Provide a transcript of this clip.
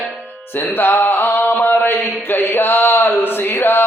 செந்தாமரை கையால் சீரா.